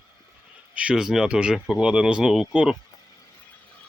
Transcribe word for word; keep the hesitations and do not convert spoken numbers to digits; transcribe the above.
Що знято вже, покладено знову в короб.